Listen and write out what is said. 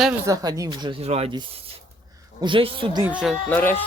Це взагалі вже радість. Уже сюди вже нарешті.